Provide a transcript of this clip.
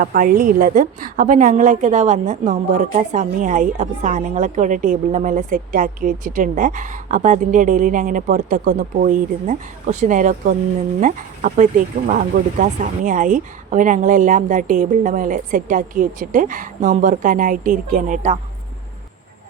പള്ളിയുള്ളത്. അപ്പോൾ ഞങ്ങളൊക്കെ ഇതാ വന്ന് നോമ്പുറക്കാൻ സമയമായി. അപ്പോൾ സാധനങ്ങളൊക്കെ ഇവിടെ ടേബിളിന്റെ മേലെ സെറ്റാക്കി വെച്ചിട്ടുണ്ട്. അപ്പോൾ അതിന്റെ ഇടയിൽ ഞാൻ അങ്ങനെ പുറത്തൊക്കെ ഒന്ന് പോയിരുന്ന് കുറച്ച് നേരമൊക്കെ ഒന്ന് നിന്ന് അപ്പോഴത്തേക്കും വാങ്ങ് കൊടുക്കാൻ സമയമായി. അപ്പോൾ ഞങ്ങളെല്ലാം ഇതാ ടേബിളിന്റെ മേലെ സെറ്റാക്കി വെച്ചിട്ട് നോമ്പുറക്കാനായിട്ട് ഇരിക്കുകയാണ് കേട്ടോ.